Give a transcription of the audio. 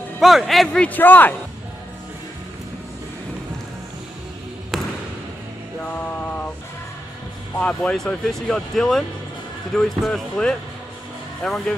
Bro, every try. Alright, boys, so officially got Dylan to do his first flip. Everyone give